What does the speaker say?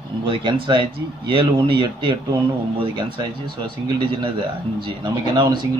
9 cancel ஆயிடுச்சு. 7 1 8, 8 1 9 cancel ஆயிடுச்சு. So single digit என்னது? 5. நமக்கு என்ன ஒன்று சிங்கிள்?